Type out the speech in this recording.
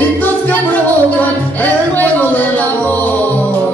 Que provocan el fuego del amor.